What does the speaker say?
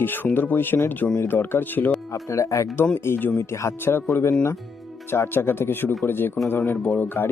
সুন্দর পজিশনের জমির দরকার ছিল, আপনারা একদম এই জমিটি হাতছাড়া করবেন না। চার চাকা থেকে শুরু করে যে কোনো ধরনের বড় গাড়ি।